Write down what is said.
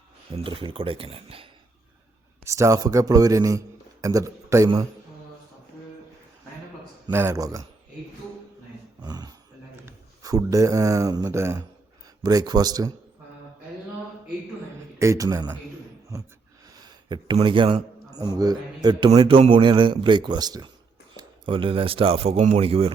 വിന്റർഫീൽഡ് കൊടൈക്കനാൽ. സ്റ്റാഫൊക്കെ എപ്പോഴാണ് വരിക ഇനി? എന്താ ടൈം? 9 o'clock. ആ, ഫുഡ് മറ്റേ ബ്രേക്ക്ഫാസ്റ്റ് 8 to 9. Okay. 8 മണിക്കാണ് നമുക്ക്, 8 മണി ടു 9 മണിയാണ് ബ്രേക്ക്ഫാസ്റ്റ്. അതുപോലെ തന്നെ സ്റ്റാഫൊക്കെ 9 മണിക്ക് വരും.